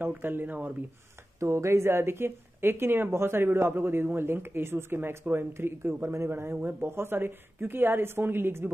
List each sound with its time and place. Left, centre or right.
0.1 s speech: right
1.4 s speech: right